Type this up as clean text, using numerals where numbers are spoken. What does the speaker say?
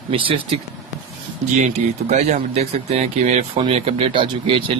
Mister stick GNT। तो guys हम देख सकते हैं कि मेरे फ़ोन में एक अपडेट आ चुकी है। चलिए।